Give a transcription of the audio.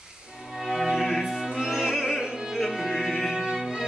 Il fait nuit.